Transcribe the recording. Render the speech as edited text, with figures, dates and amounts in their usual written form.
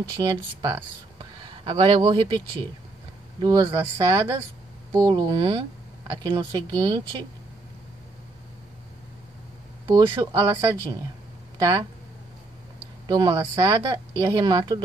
Pontinha de espaço. Agora eu vou repetir duas laçadas, pulo um aqui no seguinte, puxo a laçadinha, tá? Dou uma laçada e arremato.